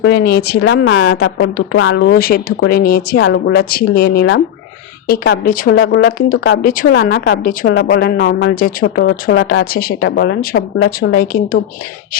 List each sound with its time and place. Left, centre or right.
0.0 s speech: left